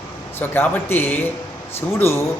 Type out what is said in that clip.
So కాబట్టి శివుడు.